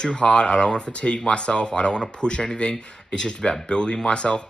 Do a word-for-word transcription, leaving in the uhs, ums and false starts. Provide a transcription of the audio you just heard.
Too hard. I don't wanna fatigue myself. I don't wanna push anything. It's just about building myself.